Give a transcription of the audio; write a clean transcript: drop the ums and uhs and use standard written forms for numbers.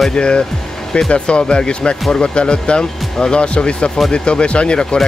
Hogy Peter Solberg is megforgott előttem az alsó visszafordítóba, és annyira korrekt.